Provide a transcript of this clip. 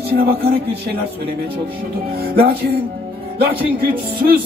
İçine bakarak bir şeyler söylemeye çalışıyordu. Lakin güçsüz.